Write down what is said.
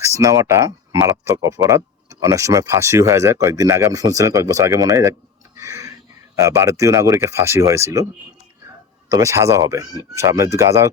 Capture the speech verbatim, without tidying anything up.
নেওয়াটা মারাত্মক অপরাধ, অনেক সময় ফাঁসি হয়ে যায়। কয়েকদিন আগে আপনি শুনছিলেন, কয়েক বছর আগে মনে হয় এক ভারতীয় নাগরিকের ফাঁসি হয়েছিল। তবে সাজা হবে সামনে গাঁজা।